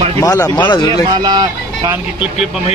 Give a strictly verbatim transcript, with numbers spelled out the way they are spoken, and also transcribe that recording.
माला माला जरूर माला, कान की clip clip.